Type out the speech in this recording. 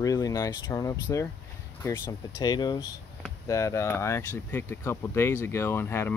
Really nice turnips there. Here's some potatoes that I actually picked a couple days ago and had them